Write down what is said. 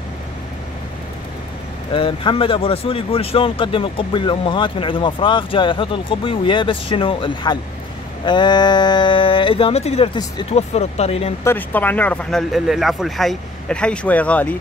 محمد أبو رسول يقول شلون نقدم القبي للامهات من عندهم افراخ، جاي أحط القبي ويابس، شنو الحل؟ إذا ما تقدر توفر الطري، لأن الطري طبعا نعرف إحنا العفو الحي شوية غالي.